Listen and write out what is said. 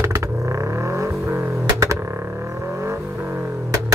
(no speech)